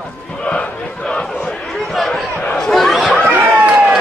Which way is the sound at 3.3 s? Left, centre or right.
Right.